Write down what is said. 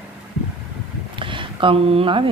Còn nói về.